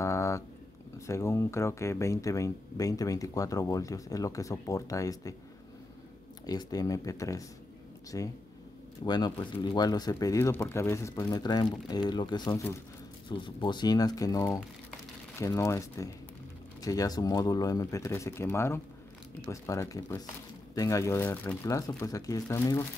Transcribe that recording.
Según creo que 20, 20, 24 voltios es lo que soporta este MP3, ¿sí? Bueno, pues igual los he pedido porque a veces pues me traen lo que son sus bocinas que ya su módulo MP3 se quemaron, y pues para que pues tenga yo de reemplazo, pues aquí está, amigos.